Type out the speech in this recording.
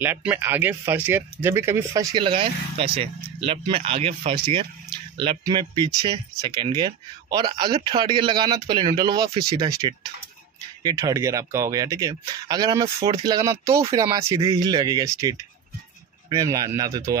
Left में आगे first gear, जब भी कभी फर्स्ट गियर लगाएं तो ऐसे लेफ्ट में आगे first gear, left में पीछे सेकंड गियर, और अगर थर्ड गियर लगाना तो पहले न्यूट्रल हुआ फिर सीधा स्ट्रेट, ये थर्ड गियर आपका हो गया, ठीक है। अगर हमें फोर्थ गियर लगाना तो फिर हमारा सीधे ही लगेगा स्ट्रेट, ना तो।